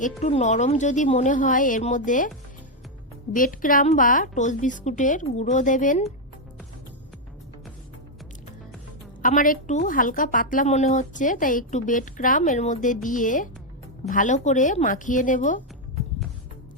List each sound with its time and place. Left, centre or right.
0.2 s a woman's voice: left
3.3 s a woman's voice: left
9.2 s a woman's voice: left